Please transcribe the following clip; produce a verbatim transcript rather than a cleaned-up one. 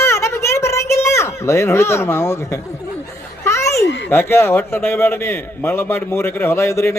ನಮಗೇನ್ ಬರಂಗಿಲ್ಲ. Line ಹೊಡಿತಾನ ಮಾವಾಗ. Hi. ಕಾಕ, ಒಟ್ಟ ನಗಬೇಡ ನೀ. ಮಳ್ಳ ಮಾಡಿ ಮೂರ್ ಎಕರೆ ಹೊಲ ಎದುರಿ.